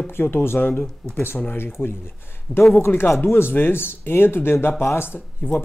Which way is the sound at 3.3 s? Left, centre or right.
Left.